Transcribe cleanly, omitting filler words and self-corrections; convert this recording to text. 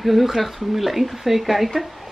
Ik wil heel graag het Formule 1 Café kijken.